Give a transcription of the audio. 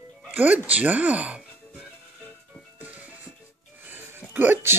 Good job. Good